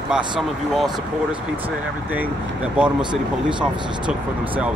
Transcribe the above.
By some of you all supporters, pizza and everything that Baltimore City police officers took for themselves.